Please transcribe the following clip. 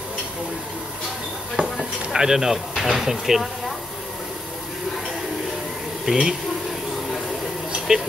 I don't know. I'm thinking B. It's a bit